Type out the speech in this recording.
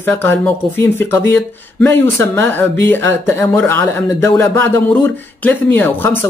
رفاقها الموقوفين في قضية ما يسمى بالتآمر على أمن الدولة بعد مرور 305.